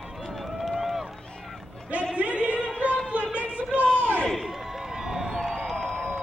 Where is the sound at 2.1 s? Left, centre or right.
Right.